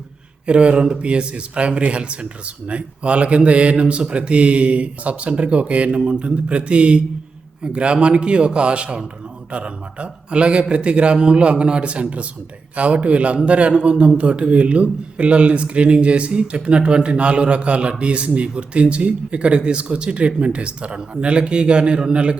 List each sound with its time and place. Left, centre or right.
0.4 s a man's voice: right